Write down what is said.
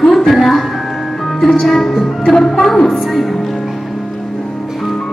Ku telah terjatuh, terpaut sayang.